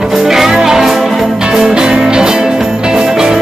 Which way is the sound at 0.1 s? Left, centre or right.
Centre.